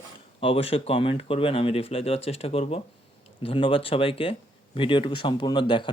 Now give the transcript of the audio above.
অবশ্যই কমেন্ট করবেন, আমি রিপ্লাই দেওয়ার চেষ্টা করব। ধন্যবাদ সবাইকে ভিডিওটুকু সম্পূর্ণ দেখার।